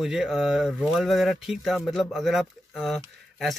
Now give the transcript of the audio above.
मुझे रोल वगैरह ठीक था, मतलब अगर आप ऐसे।